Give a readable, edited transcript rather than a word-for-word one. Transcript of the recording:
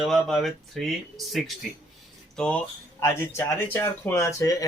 જવાબ આવે 360. તો આ જે ચારે ચાર ખૂણા છે.